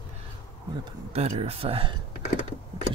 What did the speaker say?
Would have been better if I just